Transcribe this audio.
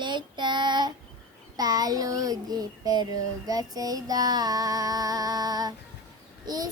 பலுகி பெருக செய்தார்.